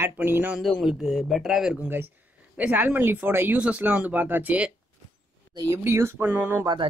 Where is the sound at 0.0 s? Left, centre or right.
Right.